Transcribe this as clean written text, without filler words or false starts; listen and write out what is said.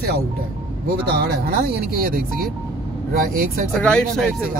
से आउट है वो बता रहा है ना, यानी कि ये देख सकिए एक साइड से राइट साइड से।